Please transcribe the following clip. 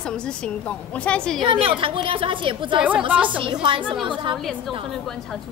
什么是心动？我现在其实因为没有谈过恋爱，所以他其实也不知道什么是喜欢，什么是从恋综上面观察出。